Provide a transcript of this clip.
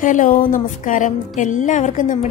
Hello, നമസ്കാരം. എല്ലാവർക്കും നമ്മുടെ